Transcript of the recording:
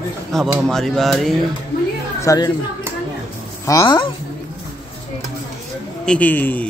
अब हमारी बारी सारे। हाँ।